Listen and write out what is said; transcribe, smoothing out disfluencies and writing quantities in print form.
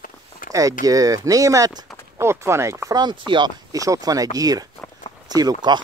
Egy német, ott van egy francia, és ott van egy ír ciluka.